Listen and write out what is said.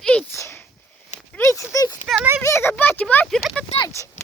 Ить! Ить, ить, телевізор, бачу, бачу, рататать!